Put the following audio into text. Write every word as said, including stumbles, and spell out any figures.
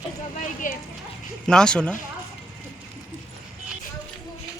না শোনা।